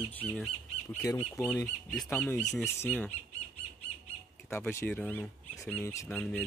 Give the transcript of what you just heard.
Porque era um clone desse tamanhozinho assim, ó, que tava gerando a semente da Minéria.